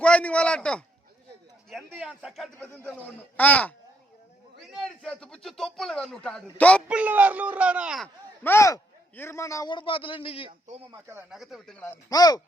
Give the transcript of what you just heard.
குழந்தைங்க விளாட்டம். எந்த என் சக்காத்து பத்தி தெரியல ஒண்ணு. ஆ. பின்னாடி சேர்த்து பிடிச்சு தொப்புல வரல விட்டு ஆடுது. தொப்புல வரல விடுறானா? மோ இருமா, நான் கூட பார்த்தல இன்னைக்கு. தோம மக்களை நகத்தை விட்டுங்களா? மோ.